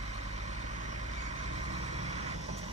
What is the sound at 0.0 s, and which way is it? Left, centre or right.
Vehicle, right.